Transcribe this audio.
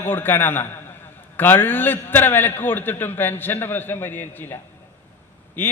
കൊടുക്കാനാന്നാ. കള്ള് ഇത്ര വിലക്ക് കൊടുത്തിട്ടും പെൻഷന്റെ പ്രശ്നം പരിഹരിച്ചില്ല. ഈ